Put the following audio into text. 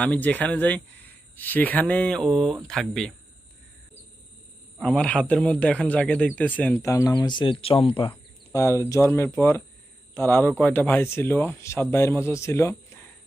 আমি যেখানে যাই সেখানেই ও থাকবে। আমার হাতের মধ্যে এখন যাকে দেখতেছেন তার নাম হচ্ছে চম্পা। তার জন্মের পর তার আরও কয়টা ভাই ছিল, 7 ভাইয়ের মতো ছিল।